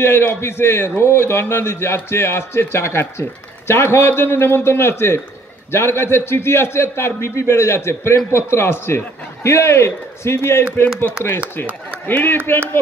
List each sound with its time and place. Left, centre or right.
0.3 s speech: left
12.1 s a man's voice: left